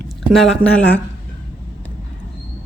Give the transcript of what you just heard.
น่ารักน่ารัก